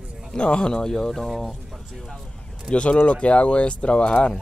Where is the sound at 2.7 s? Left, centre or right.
Left.